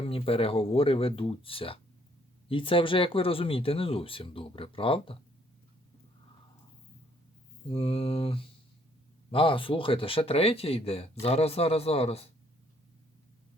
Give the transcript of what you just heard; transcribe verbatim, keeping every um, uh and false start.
Переговори ведуться. І це вже, як ви розумієте, не зовсім добре, правда? М, А, слухайте, ще третє йде. Зараз, зараз, зараз.